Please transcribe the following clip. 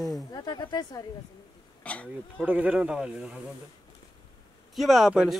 जताकतै सरेको छ। यो फोटो खिचेर पनि तपाईँहरूले लिन सक्नुहुन्छ। के भयो पहिला?